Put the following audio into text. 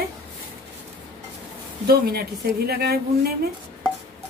2 minute इसे भी लगा है भूनने में।